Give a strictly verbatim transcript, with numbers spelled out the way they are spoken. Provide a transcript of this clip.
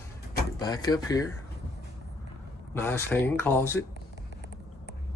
Get back up here. Nice hanging closet.